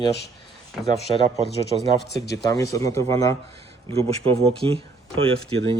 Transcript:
Zawsze raport rzeczoznawcy, gdzie tam jest odnotowana grubość powłoki. To jest jedynie.